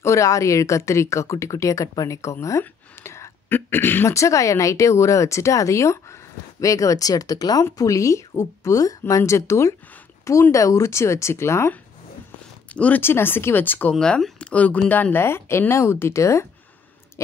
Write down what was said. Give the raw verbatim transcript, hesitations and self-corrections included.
ஒரு ஆறு ஏழு கத்திரிக்காய் குட்டி குட்டியாக கட் பண்ணிக்கோங்க. மொச்சக்காயை நைட்டே ஊற வச்சுட்டு அதையும் வேக வச்சு எடுத்துக்கலாம். புளி, உப்பு, மஞ்சத்தூள், பூண்டை உரித்து வச்சுக்கலாம். உரித்து நசுக்கி வச்சுக்கோங்க. ஒரு குண்டானில் எண்ணெய் ஊற்றிட்டு.